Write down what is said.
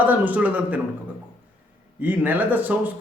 ನುಸುಳದಂತೆ ನೋಡ್ಕೋಬೇಕು. ಈ ನೆಲದ.